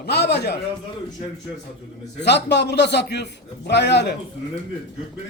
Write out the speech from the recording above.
Ne yapacağız? Beyazları üçer üçer satıyordum mesela. Satma, burada satıyoruz. Burayı hale. Olsun, önemli değil. Gökmen'in.